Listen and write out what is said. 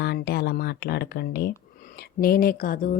అంటే అలా మాట్లాడకండి. నేనే కాదు.